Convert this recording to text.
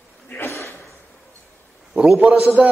Ro'parasida.